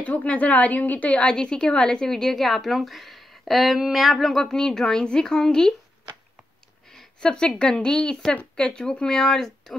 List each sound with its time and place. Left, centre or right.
0.0 s a woman's voice: left
1.2 s a woman's voice: centre
6.9 s a woman's voice: centre